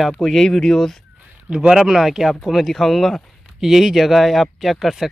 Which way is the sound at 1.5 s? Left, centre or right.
Centre.